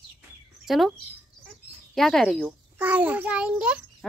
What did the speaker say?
चलो, क्या कह रही हो? जाएंगे।